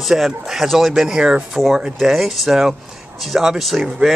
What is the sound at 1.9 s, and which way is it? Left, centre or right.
Speech, centre.